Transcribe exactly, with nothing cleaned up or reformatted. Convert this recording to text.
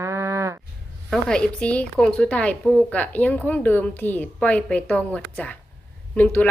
เอาค่ะ FC โค้งสุดท้ายปูกะยังคงเดิมที่ปล่อยไปต่องวดจ้ะหนึ่งตุลา